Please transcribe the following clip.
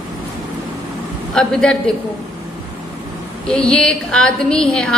अब इधर देखो, ये एक आदमी है।